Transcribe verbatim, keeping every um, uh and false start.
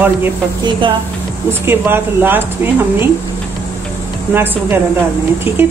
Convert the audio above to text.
और ये पकेगा। उसके बाद लास्ट में हमने नट्स वगैरह डालने हैं, ठीक है।